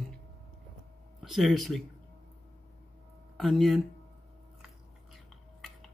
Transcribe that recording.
Seriously. Onion.